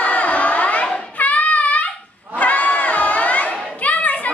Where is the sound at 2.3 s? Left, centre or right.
Left.